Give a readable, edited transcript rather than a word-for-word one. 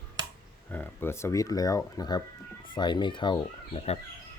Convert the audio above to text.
เปิดสวิตช์แล้วนะครับ ไฟไม่เข้านะครับ